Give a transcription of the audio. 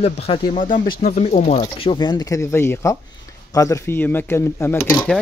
خالتي مدام باش تنظمي اموراتك. شوفي عندك هذه ضيقه، قادر في مكان من الأماكن تاعك.